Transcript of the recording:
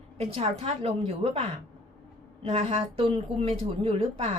เป็นชาวธาตุลมอยู่หรือเปล่า นะคะตุลกุมเมถุนอยู่หรือเปล่า